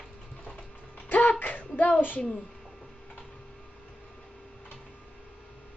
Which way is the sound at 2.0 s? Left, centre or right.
Left.